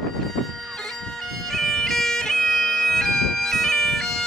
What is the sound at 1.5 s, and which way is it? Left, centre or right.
Bagpipes, centre.